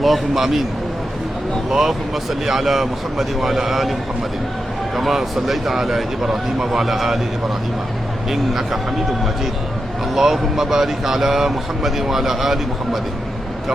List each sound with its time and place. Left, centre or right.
0.0 s speech: centre
1.7 s speech: centre
4.9 s speech: centre
8.3 s speech: centre
10.2 s speech: centre